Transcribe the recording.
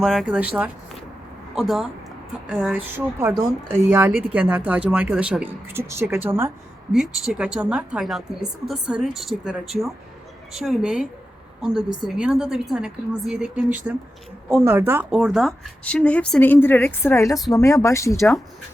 Var arkadaşlar. O da şu pardon yerli dikenler tacım arkadaşlar. Küçük çiçek açanlar, büyük çiçek açanlar Tayland lilisi. Bu da sarı çiçekler açıyor. Şöyle onu da göstereyim. Yanında da bir tane kırmızı yedeklemiştim. Onlar da orada. Şimdi hepsini indirerek sırayla sulamaya başlayacağım.